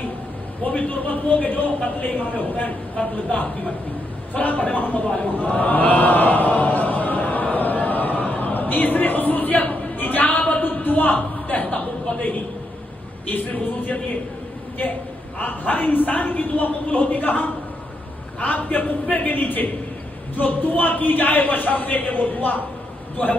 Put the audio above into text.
वो भी तुरबत वो के जो कत्ल इमाम हुसैन कत्लगाह की मट्टी। सलाम पढ़े मोहम्मद वाले मोहम्मद। तीसरी खुसूसियत इजाबतुद दुआ तहत कुब्बतिही। तीसरी खुसूसियत ये कि हर इंसान की दुआ कबूल होती कहाँ? आपके कुब्बे के नीचे। जो दुआ की जाए बशर्ते कि वो दुआ जो है।